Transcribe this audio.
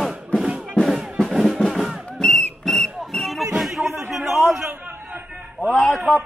Il nous fait une tournée générale, on l'arrêtera.